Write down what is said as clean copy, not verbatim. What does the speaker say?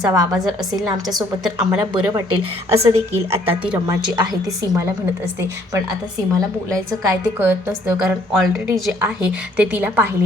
बाबा जर असेल ना आमच्यासोबत तर आम्हाला बरं वाटेल, असं देखील आता ती रमा जी आहे ती सीमाला म्हणत असते. पण आता सीमाला बोलायचं काय ते कळत नसतं, कारण ऑलरेडी जे आहे ते तिला पाहिले.